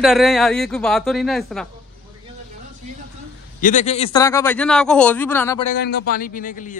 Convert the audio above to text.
डर रहे हैं यार, ये कोई बात तो नहीं ना इस तरह। ये देखें इस तरह का भाईजान आपको होज भी बनाना पड़ेगा इनका पानी पीने के लिए।